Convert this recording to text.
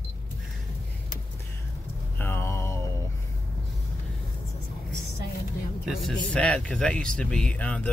Oh. This is all sad down This is sad because that used to be the